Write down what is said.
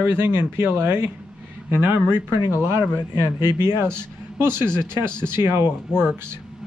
Everything in PLA, and now I'm reprinting a lot of it in ABS, mostly as a test to see how it works.